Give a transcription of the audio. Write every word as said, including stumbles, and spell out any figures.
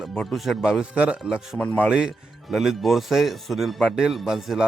भटूशेठ Baviskar, Laxman Mali, Lalit Borse, Sunil Patil, Bansilal.